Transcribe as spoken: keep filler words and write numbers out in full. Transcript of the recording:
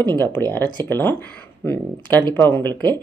நீங்கள் அப்படி அரைச்சிக்கலாம். கண்டிப்பாக உங்களுக்கு.